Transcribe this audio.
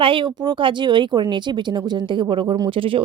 প্রায় পুরো কাজই ওই করে নিয়েছি, বিছানা গুছানো থেকে বড় ঘর মুছে টুছে।